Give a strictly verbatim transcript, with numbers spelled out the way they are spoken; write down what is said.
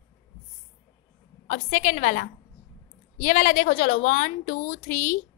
अब सेकंड वाला, ये वाला देखो, चलो one two three.